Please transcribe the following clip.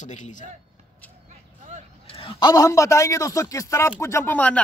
तो देख लीजिए। अब हम बताएंगे दोस्तों किस तरह आपको जंप मारना।